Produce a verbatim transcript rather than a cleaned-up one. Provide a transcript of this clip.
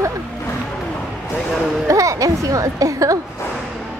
Take that over there. Now she wants to.